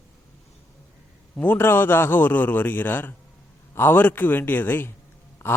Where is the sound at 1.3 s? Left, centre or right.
Left.